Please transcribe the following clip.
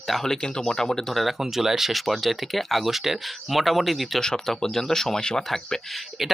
তাহলে কিন্তু মোটামুটি ধরে রাখুন জুলাইয়ের শেষ পর্যায় থেকে আগস্টের মোটামুটি দ্বিতীয় সপ্তাহ পর্যন্ত সময়সীমা থাকবে। এটা।